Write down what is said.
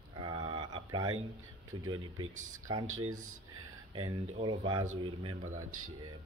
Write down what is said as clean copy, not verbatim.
Applying to join BRICS countries, and all of us will remember that.